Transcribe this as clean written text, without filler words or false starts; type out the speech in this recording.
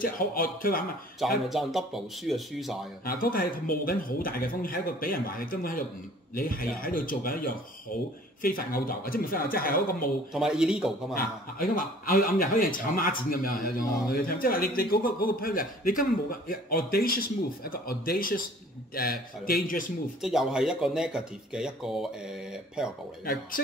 即係好我佢話嘛，賺就賺 double，輸就輸晒啊！啊，嗰個係冒緊好大嘅風險，係一個俾人話你根本喺度唔，你係喺度做緊一樣好非法勾當，或者唔係非法，即係一個冒。同埋 illegal 噶嘛。啊！你講話暗暗人可以炒孖展咁樣有種我聽，即係話你嗰個 point 你根本冇個 audacious move，一個 audacious dangerous move。即係又係一個 negative 嘅一個parable 嚟㗎嘛。所